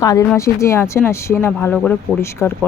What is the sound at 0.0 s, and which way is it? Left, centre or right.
Speech, centre.